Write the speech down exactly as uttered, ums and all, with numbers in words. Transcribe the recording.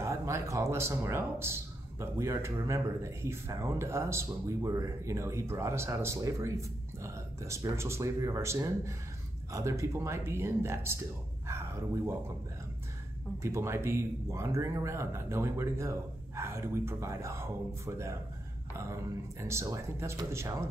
God might call us somewhere else, but we are to remember that He found us when we were, you know, He brought us out of slavery, uh, the spiritual slavery of our sin. Other people might be in that still. How do we welcome them? Mm-hmm. People might be wandering around, not knowing where to go. How do we provide a home for them? Um, and so I think that's where the challenge